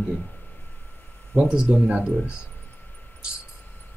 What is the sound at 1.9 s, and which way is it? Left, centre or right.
Speech, right.